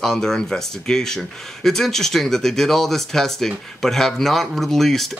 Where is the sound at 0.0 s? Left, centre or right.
Centre.